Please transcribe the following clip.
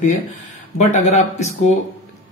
है। बट अगर आप इसको